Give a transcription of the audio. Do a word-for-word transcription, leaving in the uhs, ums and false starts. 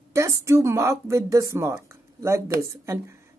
Test tube mark with this mark like this, and